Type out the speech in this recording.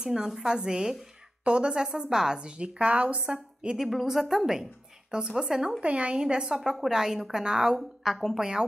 Ensinando a fazer todas essas bases de calça e de blusa também. Então, se você não tem ainda, é só procurar aí no canal, acompanhar o